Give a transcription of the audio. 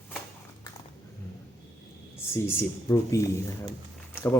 40 รูปีนะครับ ก็ประ